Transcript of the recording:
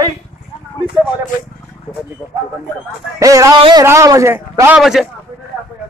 ए रावा, ए रावा मातशें, रावा मातशें.